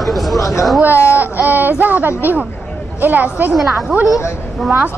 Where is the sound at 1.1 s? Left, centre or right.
Right.